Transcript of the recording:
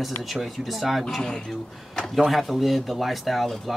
This is a choice. You decide what you want to do. You don't have to live the lifestyle of blah.